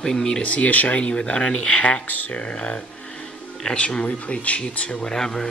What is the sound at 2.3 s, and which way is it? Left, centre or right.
Speech, left.